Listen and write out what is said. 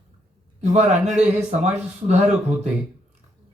किंवा रानडे हे समाज सुधारक होते.